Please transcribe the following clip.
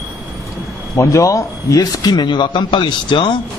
먼저 EXP 메뉴가 깜빡이시죠?